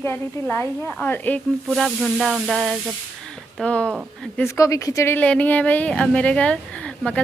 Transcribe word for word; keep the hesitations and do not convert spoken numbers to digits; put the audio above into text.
कह रही थी लाई है और एक में पूरा ढूंढा उंडा है सब। तो जिसको भी खिचड़ी लेनी है भाई, अब मेरे घर मकर।